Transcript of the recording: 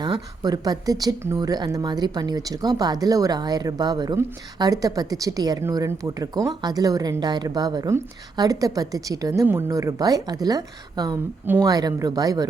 ஒரு 10 சிட் 100 அந்த மாதிரி பண்ணி வச்சுருக்கோம். அப்போ அதில் ஒரு 1000 ரூபாய் வரும். அடுத்த 10 சிட் 200ன்னு போட்டிருக்கோம். அதில் ஒரு 2000 ரூபாய் வரும். அடுத்த 10 சீட் வந்து 300 ரூபாய், அதில் 3000 ரூபாய் வரும்.